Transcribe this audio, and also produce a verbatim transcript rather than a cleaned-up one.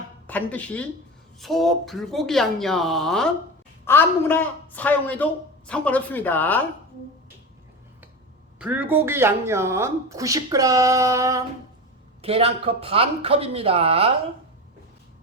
반드시 소 불고기 양념 아무거나 사용해도 상관없습니다. 불고기 양념 구십 그램, 계란컵 반 컵입니다.